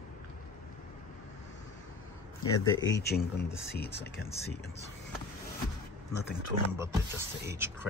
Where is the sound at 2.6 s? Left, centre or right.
Left.